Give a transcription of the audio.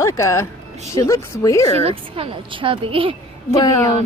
Angelica. She looks weird. She looks kind of chubby, to be honest.